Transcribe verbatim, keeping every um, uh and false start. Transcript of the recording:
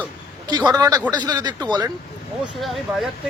কি ঘটনাটা ঘটেছিল যদি একটু বলেন। অবশ্যই, আমি বাজার থেকে।